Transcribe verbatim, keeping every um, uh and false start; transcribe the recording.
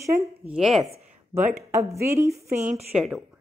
Yes, but a very faint shadow.